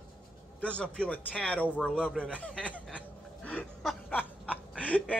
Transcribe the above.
Doesn't feel a tad over 11.5.